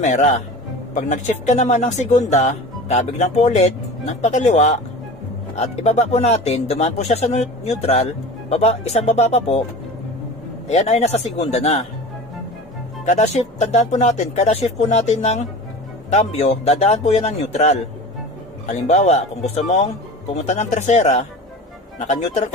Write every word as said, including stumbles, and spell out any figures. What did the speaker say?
Primera. Pag nag-shift ka naman ng segunda, kabig lang po ulit ng pakaliwa at ibaba po natin, dumaan po siya sa neutral, baba, isang baba pa po, ayan ay nasa segunda na. Kada shift, tandaan po natin, kada shift po natin ng cambio, dadaan po yan ng neutral. Halimbawa, kung gusto mong pumunta ng tersera, naka-neutral.